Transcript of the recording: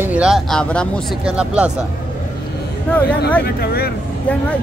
Mira, ¿habrá música en la plaza? No, ya no hay. Ya no hay.